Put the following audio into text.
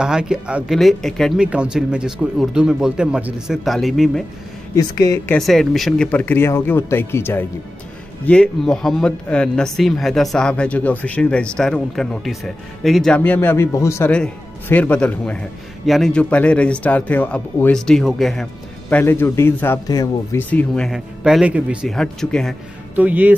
कहा कि अगले एकेडमिक काउंसिल में, जिसको उर्दू में बोलते हैं मजलिस तालीमी में, इसके कैसे एडमिशन की प्रक्रिया होगी वो तय की जाएगी। ये मोहम्मद नसीम हैदर साहब है जो कि ऑफिशियल रजिस्ट्रार है, उनका नोटिस है। लेकिन जामिया में अभी बहुत सारे फेरबदल हुए हैं, यानी जो पहले रजिस्ट्रार थे अब OSD हो गए हैं, पहले जो डीन साहब थे वो VC हुए हैं, पहले के VC हट चुके हैं। तो ये